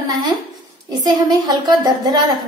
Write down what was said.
है, इसे हमें हल्का दरदरा रखना।